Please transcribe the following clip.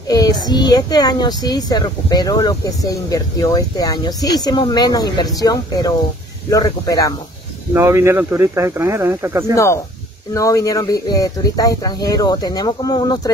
Sí, este año sí se recuperó lo que se invirtió este año. Sí hicimos menos inversión, pero lo recuperamos. ¿No vinieron turistas extranjeros en esta ocasión? No, no vinieron turistas extranjeros. Tenemos como unos